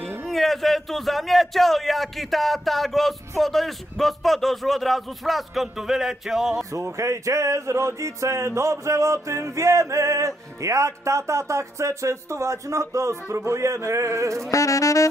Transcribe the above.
Nie, że tu zamiecio, jaki tata gospodarz od razu z flaszką tu wyleciał. Słuchajcie, z rodzice, dobrze o tym wiemy. Jak tata tak chce częstować, no to spróbujemy.